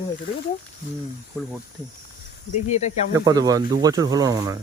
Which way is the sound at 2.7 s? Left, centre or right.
Left.